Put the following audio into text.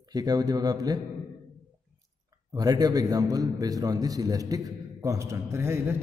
हे काय होते बघा आपले variety of example based on this elastic constant. तर ह्या इलॅस्टिक.